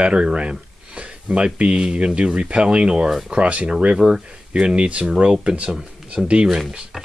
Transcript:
Battering ram. It might be you're going to do rappelling or crossing a river. You're going to need some rope and some D-rings.